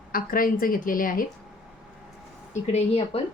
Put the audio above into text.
11 inch घेतलेले आहेत. इकडेही आपण.